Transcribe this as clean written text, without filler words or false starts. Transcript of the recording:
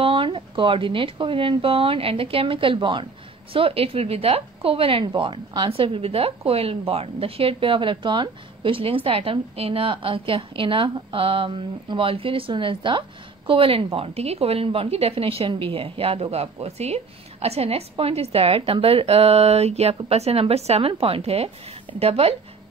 Bond, coordinate covalent bond and the chemical bond. So it will be the covalent bond. Answer will be the covalent bond. The shared pair of electron which links the atom in a molecule is known as the covalent bond. ठीक है, covalent bond की definition भी है, याद होगा आपको, सही है। अच्छा, next point is that number, ये आपके पास है नंबर 7 पॉइंट है, डबल।